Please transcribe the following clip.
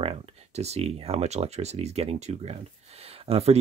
Ground to see how much electricity is getting to ground. For the